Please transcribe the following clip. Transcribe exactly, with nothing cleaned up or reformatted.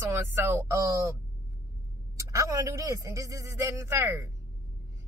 So and so, uh, I wanna do this and this, this, this, that, and the third.